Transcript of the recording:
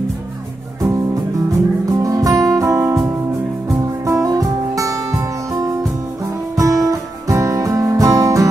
(no speech)